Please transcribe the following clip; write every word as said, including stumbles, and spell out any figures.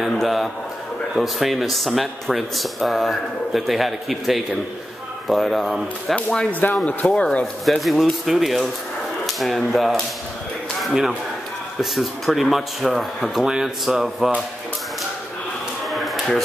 And uh, those famous cement prints uh, that they had to keep taking. But um, that winds down the tour of Desilu Studios. And, uh, you know, this is pretty much uh, a glance of, uh, here's